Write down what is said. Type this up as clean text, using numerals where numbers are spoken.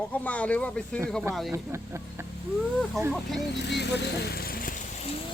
เข้ามาหรือว่าไปซื้อเข้ามาอย่างนี้ ของเขาทิ้งดีๆกว่านี้อีก